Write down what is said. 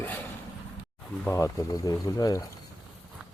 Багато людей гуляє.